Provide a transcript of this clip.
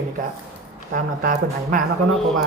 นี่ก็ตามหน้าตาเพิ่นให้มาเนาะครับเนาะเพราะว่